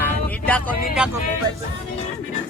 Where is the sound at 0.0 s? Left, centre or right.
Centre.